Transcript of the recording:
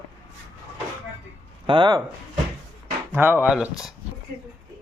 हो हो, आलोच.